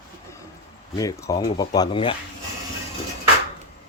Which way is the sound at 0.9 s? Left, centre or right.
Centre.